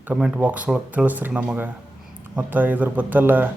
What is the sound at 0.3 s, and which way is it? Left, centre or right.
Speech, right.